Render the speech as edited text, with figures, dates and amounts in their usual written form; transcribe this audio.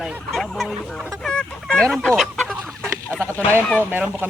Like baboy o meron po. At sa katunayan po, meron po kami.